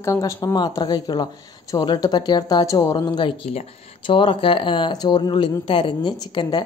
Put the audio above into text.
Chicken കഷ്ണം മാത്രമേ കഴിക്കുള്ളൂ. ചോറിലിട്ട് പറ്റിയെടുത്ത ആ ചോറൊന്നും കഴിക്കില്ല. ചോറൊക്കെ ചോറിന്റെ ഉള്ളിൽ നിന്ന് തെരഞ്ഞ് ചിക്കന്റെ.